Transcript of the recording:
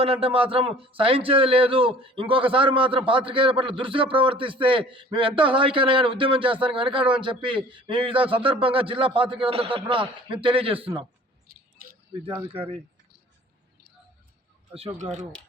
అంటే మాత్రం సహించేది లేదు. ఇంకొకసారి మాత్రం పాత్రికేయుల పట్ల దురుసుగా ప్రవర్తిస్తే మేము ఎంత స్థాయికైనా కానీ ఉద్యమం చేస్తానికి వెనకాడమని చెప్పి మేము వివిధ సందర్భంగా జిల్లా పాత్రికేయులందరి తరఫున మేము తెలియజేస్తున్నాం. విద్యాధికారి అశోక్ గారు.